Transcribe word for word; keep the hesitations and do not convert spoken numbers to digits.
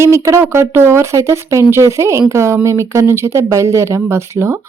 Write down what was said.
మేము ఇక్కడ ఒక టూ అవర్స్ అయితే స్పెండ్ చేసి ఇంకా మేము ఇక్కడ నుంచి అయితే బయలుదేరాం బస్సులో.